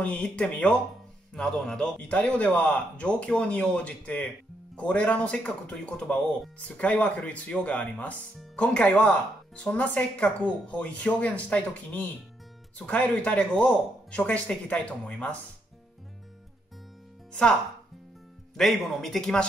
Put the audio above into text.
に行ってみようなどなど、イタリア語では状況に応じてこれらのせっかくという言葉を使い分ける必要があります。今回はそんなせっかくを表現したいときに使えるイタリア語を紹介していきたいと思います。さあ、例文を見ていきましょう。